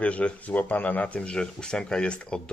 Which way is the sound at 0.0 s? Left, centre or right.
Left.